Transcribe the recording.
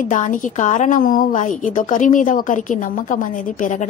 దానికి కారణము ఒకరి మీద ఒకరికి నమ్మకం అనేది పెరగడం.